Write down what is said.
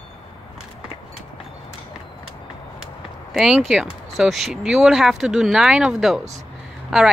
Thank you. So you will have to do 9 of those.